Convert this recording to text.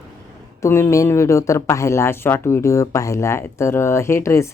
तुम्ही main video तर पाहिला, शॉर्ट व्हिडिओ पाहिला, तर हे ड्रेस.